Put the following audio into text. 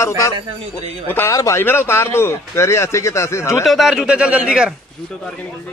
उतार उतार भाई मेरा, उतार तू, तेरी ऐसे के तैसे। जूते उतार, जूते, चल जल्दी कर। जूते उतार के निकल।